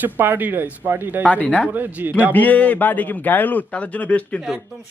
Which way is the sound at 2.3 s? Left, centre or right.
Left.